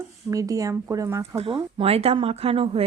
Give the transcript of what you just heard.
Medium করে মাখাবো। ময়দা মাখানো হয়ে।